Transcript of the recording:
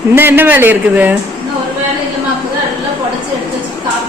இன்னும் என்ன வேலை இருக்குது? இன்னும் ஒரு வேலை இல்லைம்மா. அப்பதான் எல்லாம் புடச்சி எடுத்து வச்சு காப்பி.